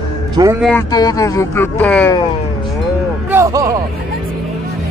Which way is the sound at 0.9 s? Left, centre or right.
Centre.